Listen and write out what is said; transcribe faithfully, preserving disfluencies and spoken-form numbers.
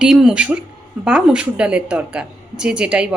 ডিম মুসুর বা মুসুর ডালের তড়কা, যে যেটাই।